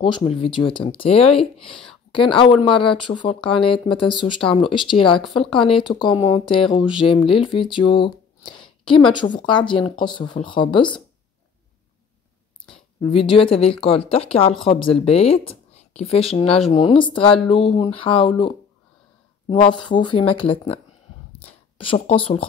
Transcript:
من الفيديوهات متاعي. وكان أول مرة تشوفوا القناة ما تنسوش تعملوا اشتراك في القناة و commentaire و j'aime للفيديو. كيما تشوفوا قاعدين نقصوا في الخبز. الفيديوهات هذه الكل تحكي على الخبز البايت، كيفاش نجمو نستغلوه ونحاولوا نوظفوه في ماكلتنا. باش نقصوا.